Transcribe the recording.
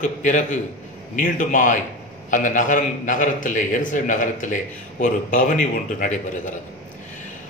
பிறகு மீண்டுமாய் அந்த நகரத்திலே, எருசலேம் நகரத்திலே ஒரு பவனி ஒன்று நடைபெறுகிறது.